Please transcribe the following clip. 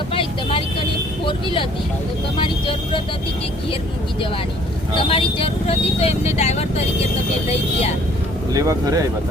ભાઈ, તમારી કને ફોર વ્હીલ હતી તો તમારી જરૂરત હતી કે ઘેર મૂકી જવાની? તમારી જરૂર હતી તો એમને ડ્રાઈવર તરીકે તમે લઈ ગયા. લેવા ઘરે આવ્યા હતા.